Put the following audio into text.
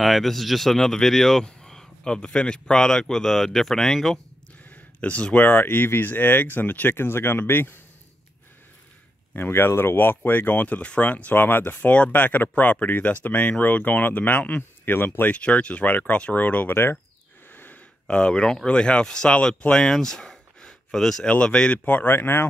All right, this is just another video of the finished product with a different angle. This is where our Evie's eggs and the chickens are gonna be. And we got a little walkway going to the front. So I'm at the far back of the property. That's the main road going up the mountain. Healing Place Church is right across the road over there. We don't really have solid plans for this elevated part right now.